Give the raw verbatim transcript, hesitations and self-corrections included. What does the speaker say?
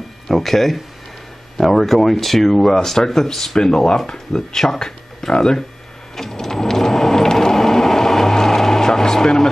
Okay, now we're going to uh, start the spindle up, the chuck rather. Chuck spin.